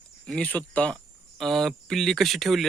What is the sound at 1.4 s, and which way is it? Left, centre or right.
Speech, centre.